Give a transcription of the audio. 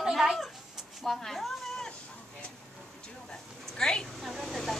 Đi đây. Qua ngày. Love it. You do all that. It's great. Từ từ.